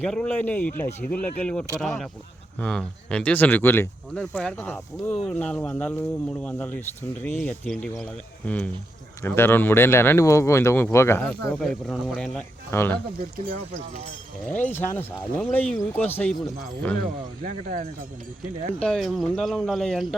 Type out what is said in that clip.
గర్రులైనా ఇట్లా సిదుల్లోకి వెళ్ళి కొట్టుకురావాలి అప్పుడు. ఎంత ఇస్తుండ్రి కూలి? అప్పుడు 400 300 ఇస్తుండ్రి. ఇక తిండి వాళ్ళవి. ఎంత 2-3 ఏళ్ళు అయినా పోకు ఇంతకు పోక? పోక ఇప్పుడు 2-3 ఏళ్ళ. అవునా? ఏ చాలా సాధ్యంలో ఈ ఊరికి వస్తాయి ఇప్పుడు. ఎంట ముందర ఉండాలి ఎంట.